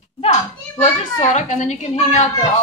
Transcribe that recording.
Да, платишь 40, and then you can hang out there all.